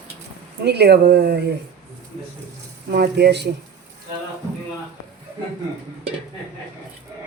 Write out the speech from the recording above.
निघले का बघ हे माती अशी.